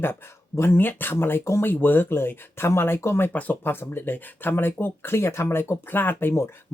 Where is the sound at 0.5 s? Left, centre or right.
Left.